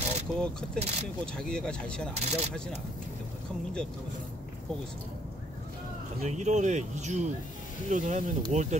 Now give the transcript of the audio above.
그 커튼 치고 자기가 잘 시간 아니라고 하지는 않기 때문에 큰 문제 없다고 저는 보고 있습니다. 감독님 1월에 2주 훈련을 하면 5월달에.